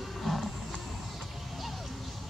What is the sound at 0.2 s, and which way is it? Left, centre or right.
Music, centre.